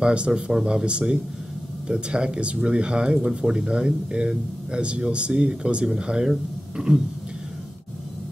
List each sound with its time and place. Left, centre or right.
0.0 s speech: right